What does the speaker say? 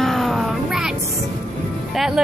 Oh, rats! That